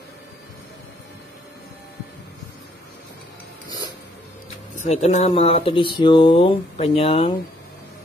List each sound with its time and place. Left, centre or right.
4.7 s speech: left